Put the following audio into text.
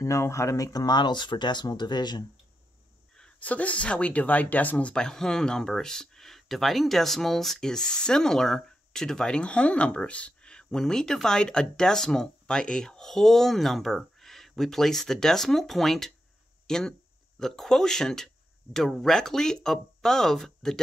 know how to make the models for decimal division. So this is how we divide decimals by whole numbers. Dividing decimals is similar to dividing whole numbers. When we divide a decimal by a whole number, we place the decimal point in the quotient directly above the